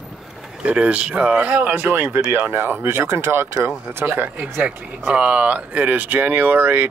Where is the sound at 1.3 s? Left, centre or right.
Right.